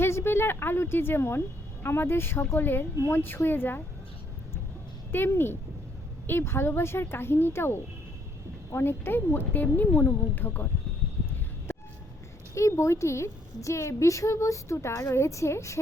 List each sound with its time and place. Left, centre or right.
0.0 s a woman's voice: left
5.3 s speech: left
12.5 s a woman's voice: left